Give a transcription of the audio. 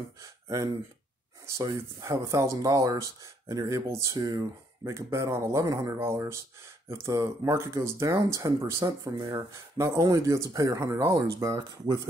And so you have $1,000 and you're able to make a bet on $1,100. If the market goes down 10% from there, not only do you have to pay your $100 back with